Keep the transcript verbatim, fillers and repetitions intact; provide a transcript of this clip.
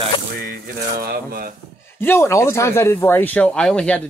Exactly. You know, I'm. Uh, You know what? All the times I did variety show, I only had to.